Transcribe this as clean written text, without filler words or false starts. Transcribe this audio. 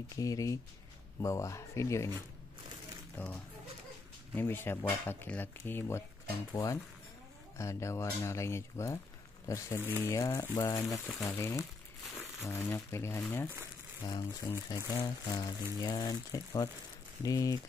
Kiri bawah video ini. Tuh, ini bisa buat laki-laki, buat perempuan. Ada warna lainnya juga tersedia, banyak sekali nih, banyak pilihannya. Langsung saja kalian check out di.